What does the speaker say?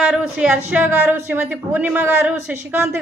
గారు, శ్రీ హర్ష గారు, శ్రీమతి పూర్ణిమ గారు, శశికాంత్.